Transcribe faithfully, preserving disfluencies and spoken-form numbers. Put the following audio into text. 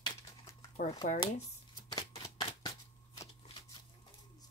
For Aquarius.